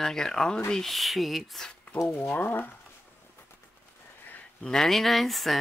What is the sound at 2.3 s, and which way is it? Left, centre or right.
Speech, left.